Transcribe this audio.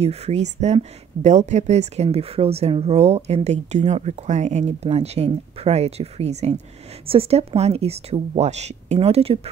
You freeze them. Bell peppers can be frozen raw and they do not require any blanching prior to freezing. So step one is to wash. In order to